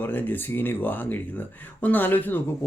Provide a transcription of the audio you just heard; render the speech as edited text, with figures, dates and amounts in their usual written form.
പറഞ്ഞ ജെസ്സിനെ വിവാഹം കഴിക്കുന്നത്. ഒന്ന് ആലോചിച്ച് നോക്കൂ.